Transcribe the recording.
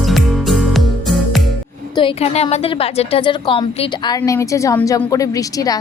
তো এখানে আমাদের বাজার টাজার কমপ্লিট, আর নেমেছে ঝমঝম করে বৃষ্টি।